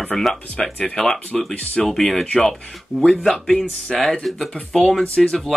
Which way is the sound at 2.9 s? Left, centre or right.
Centre.